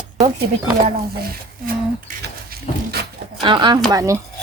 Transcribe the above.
สิไปเจียลองเบิ่ง เอาบัดนี้